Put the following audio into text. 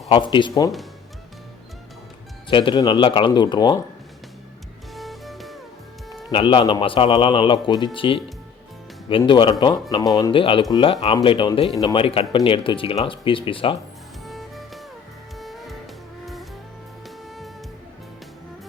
Half teaspoon சேர்த்துட்டு நல்லா கலந்து விட்ருவோம். நல்லா அந்த மசாலாலாம் நல்லா கொதித்து வெந்து வரட்டும். நம்ம வந்து அதுக்குள்ளே ஆம்லேட்டை வந்து இந்த மாதிரி கட் பண்ணி எடுத்து வச்சுக்கலாம் பீஸ் பீஸாக.